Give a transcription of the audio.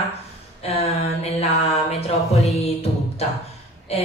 nella metropoli tutta.